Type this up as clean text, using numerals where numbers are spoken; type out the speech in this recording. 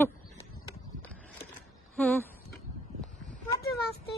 ہاں۔